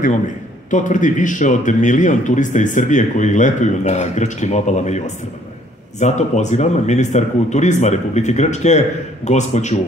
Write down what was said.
Mi. To tvrdi više od milion turista iz Srbije koji letuju na grčkim obalama i ostrvima. Zato pozivam ministarku turizma Republike Grčke, gospođu